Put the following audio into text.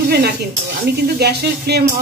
না কিন্তু আমি কিন্তু গ্যাসের ফ্লেম।